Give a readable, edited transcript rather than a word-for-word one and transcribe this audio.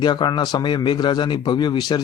સંધ્યાકાળના સમયે મેઘરાજાની ભવ્ય વિસર્જન.